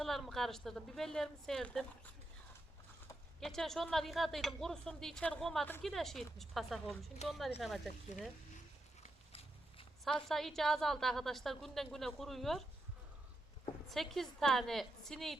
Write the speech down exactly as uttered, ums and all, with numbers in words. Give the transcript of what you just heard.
Salçalarımı karıştırdım. Biberlerimi serdim. Geçen şunları yıkadıydım. Kurusun diye içeri koymadım. Yine şey etmiş, pasak olmuş. Şimdi onlar yıkanacak yine. Salça iyice azaldı arkadaşlar. Günden güne kuruyor. sekiz tane sini.